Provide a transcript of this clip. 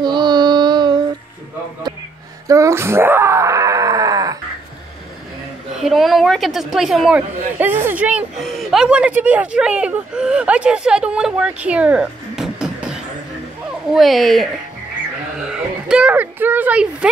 I don't want to work at this place anymore. This is a dream. I want it to be a dream. I don't want to work here. Wait. There's a